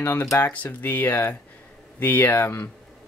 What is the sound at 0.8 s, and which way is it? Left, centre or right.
Speech, left.